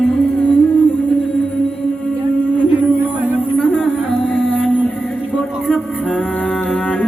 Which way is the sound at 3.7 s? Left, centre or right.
Left.